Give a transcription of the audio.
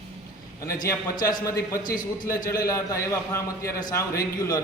અને જ્યાં 50માંથી 25 ઉથલે ચડેલા હતા એવા ફાર્મ અત્યારે સાવ રેગ્યુલર.